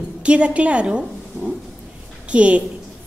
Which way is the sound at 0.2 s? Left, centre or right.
Centre.